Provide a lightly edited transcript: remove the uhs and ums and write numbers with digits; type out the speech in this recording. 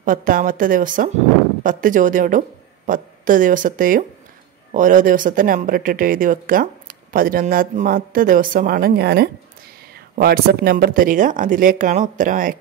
10-ാമത്തെ ദിവസം 10 ചോദ്യം ഇടും. 10 ദിവസത്തെയും ഓരോ ദിവസത്തെ നമ്പർ ഇട്ടിട്ട് എഴുതി വെക്കുക. 11-ാമത്തെ ദിവസമാണ് ഞാൻ വാട്സപ്പ് നമ്പർ തരിക, അതിലേക്കാണ് ഉത്തരം.